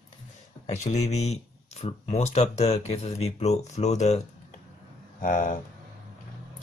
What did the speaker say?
Actually, we most of the cases we flow the